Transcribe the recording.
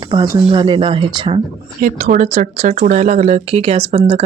भाजून झालेलं आहे छान. हे थोडं चटचट उडायला लागलं की गॅस बंद.